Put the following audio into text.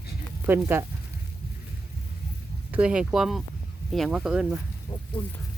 เพิ่นก็เคยให้ความอิหยังว่าเขาเอิ้นว่า อบอุ่น.